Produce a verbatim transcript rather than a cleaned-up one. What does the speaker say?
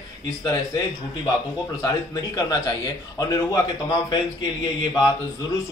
इस तरह से झूठी बातों को प्रसारित नहीं करना चाहिए। और निरहुआ के तमाम फैंस के लिए ये बात जरूर।